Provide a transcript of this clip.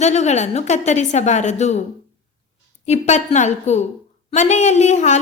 ಕೂದಲುಗಳನ್ನು ಕತ್ತರಿಸಬಾರದು. 24. ಮನೆಯಲ್ಲಿ ಹಾಲು.